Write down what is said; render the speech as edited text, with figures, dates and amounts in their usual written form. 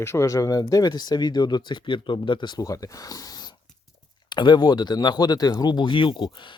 Якщо ви вже не дивитесь це відео до цих пір, то будете слухати. Виводите, знаходите грубу гілку.